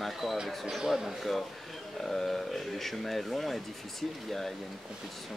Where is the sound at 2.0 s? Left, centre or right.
Centre.